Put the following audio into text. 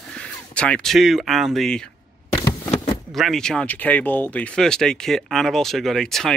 Type 2 and the granny charger cable, the first aid kit, and I've also got a